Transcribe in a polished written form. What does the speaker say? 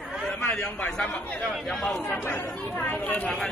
卖200、300，250、300的。这边卖。